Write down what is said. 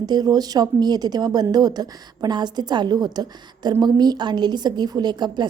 ते रोज शॉप मी येते तेव्हा बंद होतं, पण आज ते चालू होतं. तर मग मी आणलेली सगळी फुलं एका.